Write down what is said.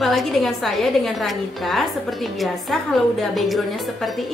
Lagi dengan saya, dengan Ranita. Seperti biasa, kalau udah backgroundnya seperti